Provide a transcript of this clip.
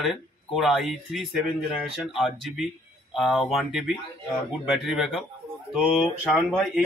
Core i3 7 generation, 8 GB, 1 TB, good battery backup. তো সায়ন ভাই, এই